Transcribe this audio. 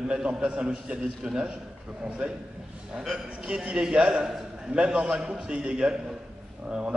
Mettre en place un logiciel d'espionnage, je le conseille. Ce qui est illégal, même dans un couple, c'est illégal. On